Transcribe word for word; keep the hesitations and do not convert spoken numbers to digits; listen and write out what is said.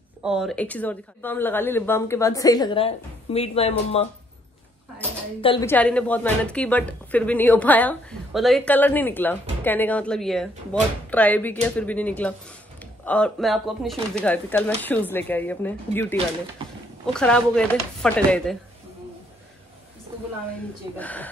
और एक चीज़ और दिखा, लिप बाम लगा ली, लिप बाम के बाद सही लग रहा है। मीट my मम्मा। कल बेचारी ने बहुत मेहनत की बट फिर भी नहीं हो पाया, मतलब ये कलर नहीं निकला, कहने का मतलब ये है, बहुत ट्राई भी किया फिर भी नहीं निकला। और मैं आपको अपने शूज़ दिखाई थी, कल मैं शूज़ लेके आई अपने ड्यूटी वाले, वो ख़राब हो गए थे, फट गए थे। इसको बुलाना ही नहीं चाहिए।